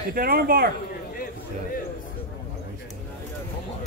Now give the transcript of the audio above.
Get that arm bar.